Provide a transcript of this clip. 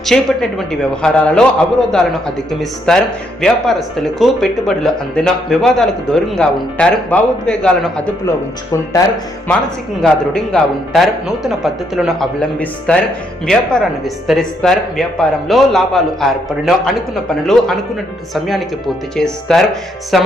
చేపట్టినటువంటి వ్యవహారాలలో అవరోధాలను అధిగమిస్తారు. వ్యాపారస్తులకు పెట్టుబడులు అందున వివాదాలకు దూరంగా ఉంటారు. భావోద్వేగాలను అదుపులో ఉంచుకుంటారు. మానసికంగా దృఢంగా ఉంటారు. నూతన పద్ధతులను అవలంబిస్తారు. వ్యాపారాన్ని విస్తరిస్తారు. వ్యాపారంలో లాభాలు ఏర్పడిన అనుకున్న పనులు అనుకున్న సమయానికి పూర్తి చేస్తారు.